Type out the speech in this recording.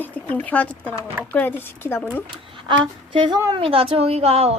느낌이 좋아졌더라고요. 업그레이드 시키다 보니. 아, 죄송합니다. 저희가.